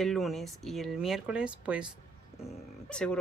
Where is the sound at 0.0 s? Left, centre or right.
Centre.